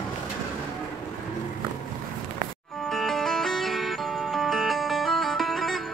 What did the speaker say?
(no speech)